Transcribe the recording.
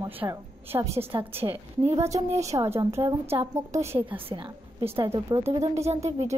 মোশাররফ। সবশেষ থাকছে নির্বাচন নিয়ে ষড়যন্ত্র এবং চাপমুক্ত শেখ হাসিনা। বিস্তারিত প্রতিবেদনটি জানতে ভিডিও।